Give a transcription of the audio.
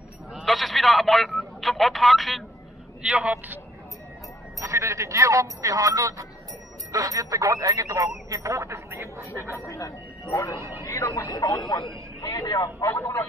Das ist wieder einmal zum Abhaken. Ihr habt für die Regierung gehandelt, das wird bei Gott eingetragen. Im Buch des Lebens steht das drinnen. Alles. Jeder muss sich verantworten. Jeder, auch du da.